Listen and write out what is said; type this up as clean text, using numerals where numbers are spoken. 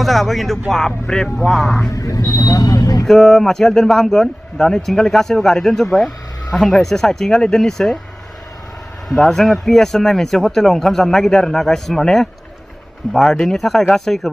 जागाबो खिन्थु बापरे बा। बेखौ माथिखालि दोनबा हामगोन। दा नैथिंखालि गासैबो गारि दोनजोब्बाय, आंबो एसे साइथिंखालि दोननोसै। दा जोङो PS होननाय मोनसे हटेलाव ओंखाम जानो नागिरदों आरो ना गाइस, माने बार्थडेनि थाखाय गासैखौबो।